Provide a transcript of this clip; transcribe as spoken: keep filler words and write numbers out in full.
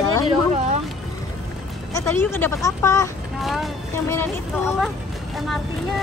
Didorong. Eh, tadi juga dapat apa? Nah, yang mainan itu. Apa? M R T-nya.